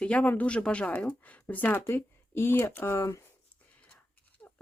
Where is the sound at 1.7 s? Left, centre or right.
Left.